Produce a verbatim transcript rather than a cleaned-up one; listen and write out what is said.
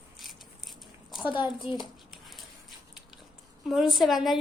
O kadar değil. Marul sevenler.